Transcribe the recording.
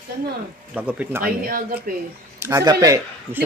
Ano? Ay, Bagupit na kami. ni Agape. Agape. Gusto